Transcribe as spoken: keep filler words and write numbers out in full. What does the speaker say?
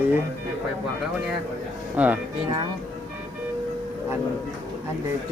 ไปบอกแล้วเนี่ย เออ พี่นางอันอันเด